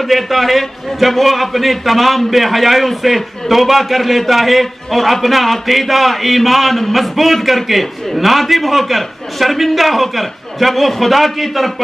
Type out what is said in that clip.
देता है, जब वो अपनी तमाम बेहयाइयों से तौबा कर लेता है और अपना अकीदा ईमान मजबूत करके नादिम होकर शर्मिंदा होकर जब वो खुदा की तरफ।